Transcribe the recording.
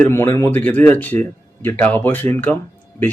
মনের মধ্যে গেঁথে যাচ্ছে যে টাকা পয়সা ইনকাম বেশি।